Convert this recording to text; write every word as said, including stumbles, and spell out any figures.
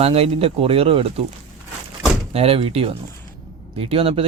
മാങ്കൈൻറ്റിന്റെ കൊറിയറും എടുത്തു. നേരെ വീട്ടിൽ വന്നു. വീട്ടിൽ വന്നപ്പോഴത്തേക്ക്.